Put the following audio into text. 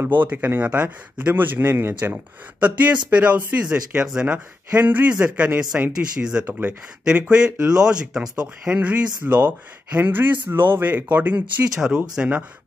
བོ་ཏེ་ཀ་ནེ་ང་ཏང་ལྡེ་མོ་ཞིག་ནན་ཉན་ཅེ་ནོག། ད་ཏེ་སྤེ་ར་བོ་སུའི་ཟེར་ཀྱག་ཟེར་ན་ཧེན་རི་ཟེར་ཁན་ནི་སའིན་ཊིསྚ་ཞིག་ཟེར་ཏོག་ལེ། ཏེ་ནེ་ཁོའི་ལོ་ཞིག་བཏང་སྟོག། Henry's law. Henry's law བོའི་ཨེ་ཀོར་ཌིང་ཅི་ཆ་རུག་ཟེར་ན།